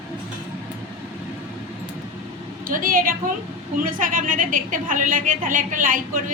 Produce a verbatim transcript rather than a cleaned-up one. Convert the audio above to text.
যদি এরকম কুমড়ো শাক আপনাদের দেখতে ভালো লাগে তাহলে একটা লাইক করবেন।